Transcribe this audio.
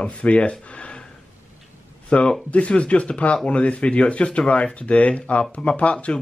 On 3S. So this was just a part one of this video. It's just arrived today. My part two